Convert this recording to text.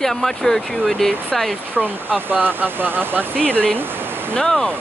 See a mature tree with the size trunk of a seedling? No.